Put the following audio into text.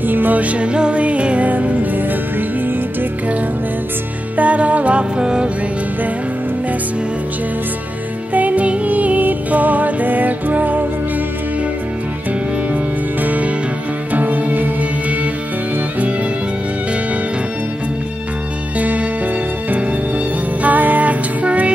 Emotionally in their predicaments that are offering them messages they need for their growth. I act free.